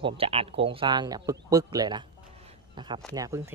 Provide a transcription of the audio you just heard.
ผมจะอัดโครงสร้างเนี่ยปึ๊กๆเลยนะครับเนี่ยเพิ่งเท